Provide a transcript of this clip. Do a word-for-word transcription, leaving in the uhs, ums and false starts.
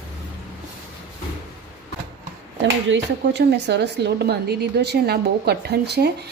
તમે જોઈ શકો છો, મેં સરસ લોટ બાંધી દીધો છે. ના બહુ કઠણ છે.